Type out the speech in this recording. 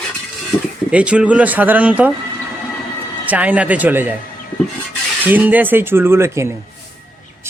এই চুলগুলো সাধারণত চায়নাতে চলে যায়, চীন দেশ এই চুলগুলো কেনে।